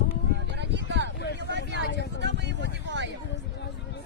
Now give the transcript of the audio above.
Вероника, подняла мячик, куда мы его деваем?